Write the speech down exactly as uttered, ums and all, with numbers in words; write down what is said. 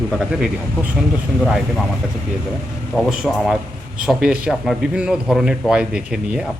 দু টাকাতে রেডি হয়। খুব সুন্দর সুন্দর আইটেম আমার কাছে পেয়ে যাবেন। তো অবশ্য আমার শপে এসে আপনার বিভিন্ন ধরনের টয় দেখে নিয়ে।